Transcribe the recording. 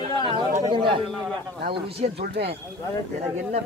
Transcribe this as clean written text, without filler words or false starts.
நான் ஒரு விஷயம் சொல்றேன், எனக்கு என்ன.